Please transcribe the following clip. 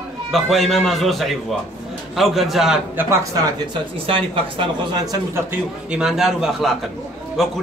بەخوا ئیمانمان زۆر زەعیف بووە. ئەو گەنجە هات لە پاکستان هاتیە، ئینسانی پاکستان خۆزان چەند متەقی و ئیماندار و بە ئەخلاقن. وەکو.